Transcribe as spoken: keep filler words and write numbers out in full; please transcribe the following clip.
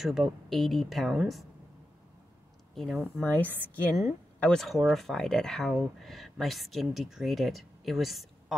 To about eighty pounds. You know, my skin, I was horrified at how my skin degraded. It was